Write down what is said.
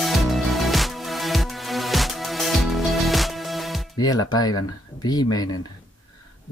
Vielä päivän viimeinen.